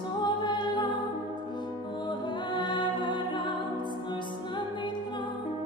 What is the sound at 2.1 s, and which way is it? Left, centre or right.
Music, centre.